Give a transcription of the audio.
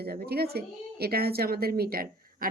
যাবে, ঠিক আছে? এটা হচ্ছে আমাদের মিটার। আর।